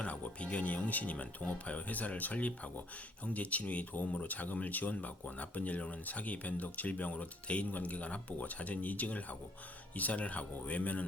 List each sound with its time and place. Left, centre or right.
0.0 s music: left
1.1 s speech: left